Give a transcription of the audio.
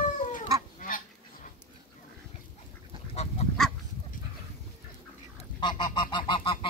(no speech)